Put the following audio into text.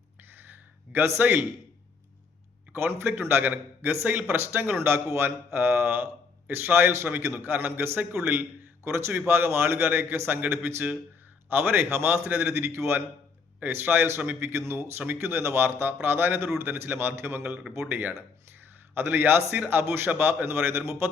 ഗസയിൽ കോൺഫ്ലിക്റ്റ് ഉണ്ടാകാൻ, ഗസയിൽ പ്രശ്നങ്ങൾ ഉണ്ടാക്കുവാൻ ഇസ്രായേൽ ശ്രമിക്കുന്നു. കാരണം ഗസയ്ക്കുള്ളിൽ കുറച്ച് വിഭാഗം ആളുകളെയൊക്കെ സംഘടിപ്പിച്ച് അവരെ ഹമാസിനെതിരെ തിരിക്കുവാൻ ഇസ്രായേൽ ശ്രമിക്കുന്നു എന്ന വാർത്ത പ്രാധാന്യത്തോടുകൂടി തന്നെ ചില മാധ്യമങ്ങൾ റിപ്പോർട്ട് ചെയ്യുകയാണ്. അതിൽ യാസിർ അബു ഷബാബ് എന്ന് പറയുന്ന ഒരു